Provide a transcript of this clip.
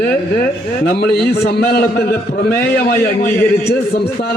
നമ്മൾ ഈ സമ്മേളനത്തിന്റെ പ്രമേയമായി അംഗീകരിച്ച് സംസ്ഥാന.